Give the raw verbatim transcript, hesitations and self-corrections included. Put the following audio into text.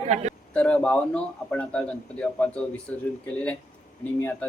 तर भावांनो, आपण आता गणपती बाप्पाचं विसर्जन केलेलं आहे आणि मी आता.